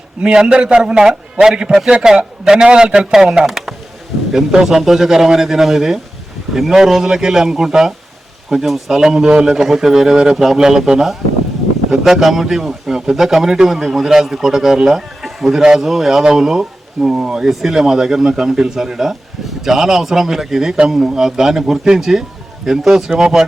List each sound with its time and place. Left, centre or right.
0.2 s a man's voice: centre
1.9 s a man's voice: right
3.4 s computer keyboard: centre
4.3 s a man's voice: centre